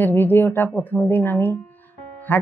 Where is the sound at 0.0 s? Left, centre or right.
Left.